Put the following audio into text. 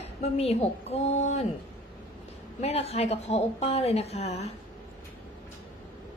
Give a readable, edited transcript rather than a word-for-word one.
บะหมี่6ก้อน ไม่ระคายกระเพาะโอป้าเลยนะคะ